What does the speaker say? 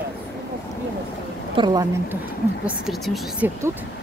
Парламенту. Посмотрите, уже все тут.